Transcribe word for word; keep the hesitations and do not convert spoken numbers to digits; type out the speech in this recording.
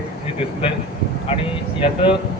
हे दिसतंय आणि याचं.